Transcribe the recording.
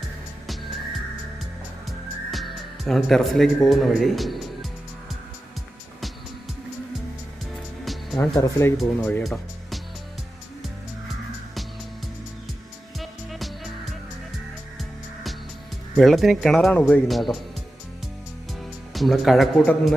ഇതാണ് ടെറസിലേക്ക് പോകുന്ന വഴി. ഇതാണ് ടെറസിലേക്ക് പോകുന്ന വഴി കേട്ടോ. വെള്ളത്തിന് കിണറാണ് ഉപയോഗിക്കുന്നത് കേട്ടോ. നമ്മൾ കഴക്കൂട്ടത്ത് നിന്ന്.